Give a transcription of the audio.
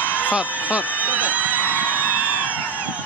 Hop, hop.